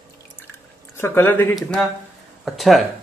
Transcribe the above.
इसका कलर देखिए कितना अच्छा है।